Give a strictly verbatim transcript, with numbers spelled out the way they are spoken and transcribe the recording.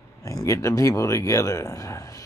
And get the people together.